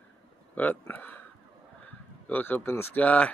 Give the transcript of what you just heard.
But look up in the sky.